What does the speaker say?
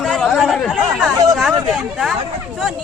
ಅಲ್ಲ, ಹಿಂಗಾಗಿದೆ ಅಂತ. ಸೊ.